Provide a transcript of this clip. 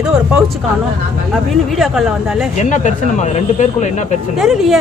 ஏதோ ஒரு பவுச்சு காணோம் அப்படின்னு வீடியோ காலில் வந்தாலே. என்ன பிரச்சனைமா? ரெண்டு பேருக்குள்ள என்ன பிரச்சனை தெரியலையே.